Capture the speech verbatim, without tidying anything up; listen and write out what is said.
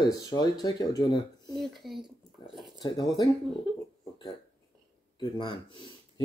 Shall I take it or do you want to You can take the whole thing? Mm-hmm. Okay. Good man.